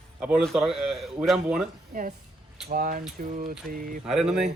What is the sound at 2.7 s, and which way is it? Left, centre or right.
Speech, right.